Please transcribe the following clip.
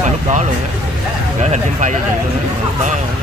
Mà lúc đó luôn á, gửi hình trên Face cho chị luôn á, lúc đó.